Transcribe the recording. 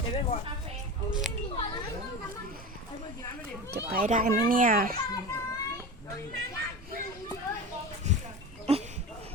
จะไปได้ไหมเนี่ย